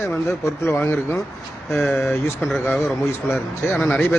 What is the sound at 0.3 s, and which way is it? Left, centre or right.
Speech, left.